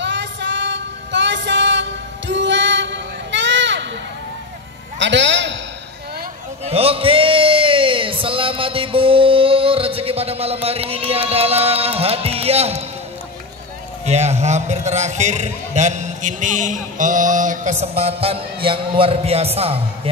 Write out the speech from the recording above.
0026. Ada? Oke, selamat Ibu. Rezeki pada malam hari ini adalah hadiah. Ya, hampir terakhir dan ini kesempatan yang luar biasa. Ya.